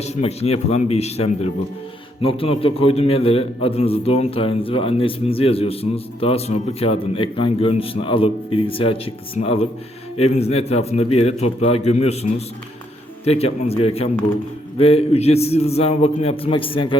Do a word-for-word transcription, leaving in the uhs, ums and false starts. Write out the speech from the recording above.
Kolaylaştırmak için yapılan bir işlemdir bu. Nokta nokta koyduğum yerlere adınızı, doğum tarihinizi ve anne isminizi yazıyorsunuz. Daha sonra bu kağıdın ekran görüntüsünü alıp, bilgisayar çıktısını alıp evinizin etrafında bir yere toprağa gömüyorsunuz. Tek yapmanız gereken bu. Ve ücretsiz yıldızname bakımı yaptırmak isteyen